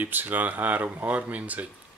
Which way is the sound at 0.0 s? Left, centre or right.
Right.